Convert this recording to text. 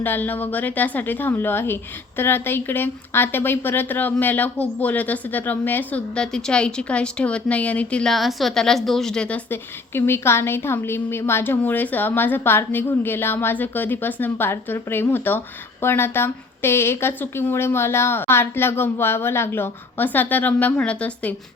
डालणं वगैरे त्यासाठी थांबलो आहे. तर आता इकडे आत्याबाई परत रम्याला खूप बोलत असते, तर रम्यासुद्धा तिच्या आईची काहीच ठेवत नाही आणि तिला स्वतःलाच दोष देत असते की मी का नाही थांबली, मी माझ्यामुळेच माझा पार्थ निघून गेला, माझं कधीपासून पार्थवर प्रेम होतं, पण आता ते एका चुकीमुळे मला पार्थला गमवावं लागलं, असं आता रम्या म्हणत असते.